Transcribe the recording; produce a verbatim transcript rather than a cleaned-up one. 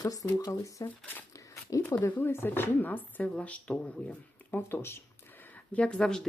Дослухалися і подивилися, чи нас це влаштовує. Отож, як завжди,